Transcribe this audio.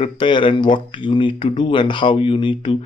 Prepare and what you need to do and how you need to.